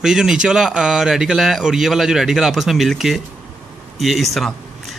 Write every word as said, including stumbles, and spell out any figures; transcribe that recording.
और ये जो नीचे वाला रेडिकल है और ये वाला जो रेडिकल आपस में मिल के ये इस तरह।